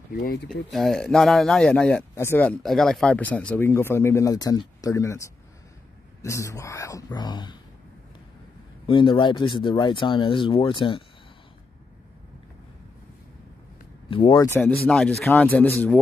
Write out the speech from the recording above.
You want me to put? No, not yet, not yet. I got like 5%, so we can go for like maybe another 10, 30 minutes. This is wild, bro. We're in the right place at the right time, man. This is war tent. War tent. This is not just content. This is war.